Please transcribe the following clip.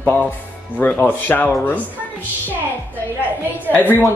Bathroom, oh, shower room. It's kind of shared though, like loads of Everyone